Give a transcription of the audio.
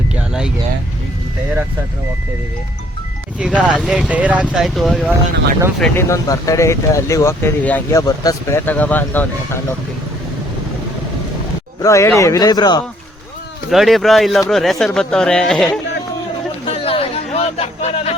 ಅಲಾಯಿಗೆ tyre ಹಾಕ್ಸ ಹತ್ರ ಹೋಗ್ತಾ ಇದೀವಿ ಈಗ. ಅಲ್ಲೇ ಟೈರ್ ಹಾಕ್ಸಾಯ್ತು. ಇವಾಗ ನಮ್ಮ ಅಣ್ಣನ ಫ್ರೆಂಡಿಂದ ಒಂದು ಬರ್ತಡೇ ಐತೆ, ಅಲ್ಲಿಗೆ ಹೋಗ್ತಾ ಇದೀವಿ. ಹಂಗೆ ಬರ್ತಾ ಸ್ಪ್ರೇ ತಗೋಬಾ ಅಂದವನೆ, ನಾನು ಹೋಗ್ತೀನಿ. ಬ್ರೋ ಹೇಳಿ ವಿನಯ್ ಬ್ರೋ. ನೋಡಿ ಬ್ರೋ, ಇಲ್ಲ ಬ್ರೋ, ರೇಸರ್ ಬತ್ತವ್ರೆ.